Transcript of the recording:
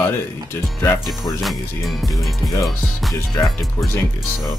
About it. He just drafted Porzingis. He didn't do anything else. He just drafted Porzingis. So.